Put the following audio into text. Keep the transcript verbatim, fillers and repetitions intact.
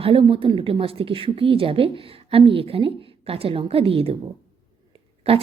ভালো মতন লোটে মাছ থেকে শুকিয়ে যাবে, আমি এখানে কাঁচা লঙ্কা দিয়ে দেবো। কাঁচা।